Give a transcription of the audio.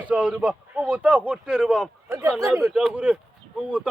চাও রে বা, ও ওতা করতে রে বা। কানা বেটা ঘুরে, ও ওতা।